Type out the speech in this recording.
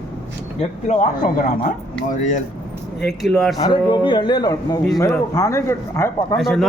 1 kilo 800 ग्राम है। Real. 1 kilo 800। अरे जो भी है ले लो, मेरे को खाने के है पसंद। अच्छा।